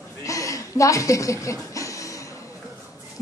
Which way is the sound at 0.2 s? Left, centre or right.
Left.